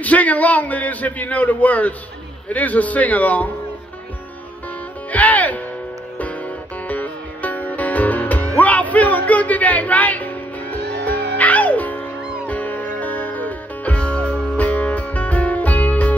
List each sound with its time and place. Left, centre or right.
0.0 s a man's voice: left
5.1 s a man's voice: left
6.9 s music: left